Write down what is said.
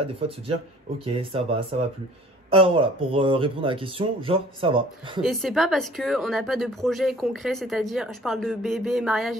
Des fois de se dire, ok, ça va, ça va plus. Alors voilà, pour répondre à la question, genre ça va. Et c'est pas parce que on n'a pas de projet concret, c'est-à-dire je parle de bébé, mariage.